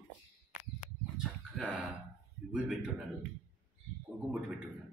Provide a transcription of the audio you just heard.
చక్కగా విభూతి పెట్టున్నాడు, కుంకుమ బొట్టు పెట్టున్నాడు.